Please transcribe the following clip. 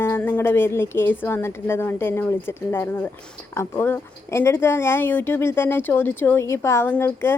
നിങ്ങളുടെ പേരിൽ കേസ് വന്നിട്ടുണ്ടെന്ന് പറഞ്ഞിട്ട് എന്നെ വിളിച്ചിട്ടുണ്ടായിരുന്നത്. അപ്പോൾ എന്റെ അടുത്ത് ഞാൻ യൂട്യൂബിൽ തന്നെ ചോദിച്ചു, ഈ പാവങ്ങൾക്ക്.